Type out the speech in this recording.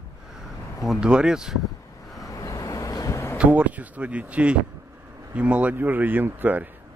Вот дворец творчества детей и молодежи «Янтарь».